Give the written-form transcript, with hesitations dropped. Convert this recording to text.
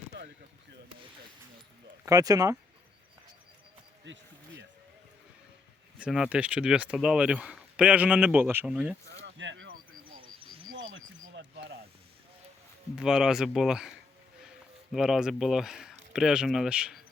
Яка ціна? 1200. Ціна 1200 доларів. Пряжена не була, що воно, ні? Ні. В Волоці була два рази. Два рази була. Два рази була пряжена лише.